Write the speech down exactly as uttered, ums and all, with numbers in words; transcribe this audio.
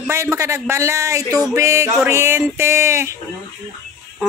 Bayad makadagbalay, tubig, kuryente.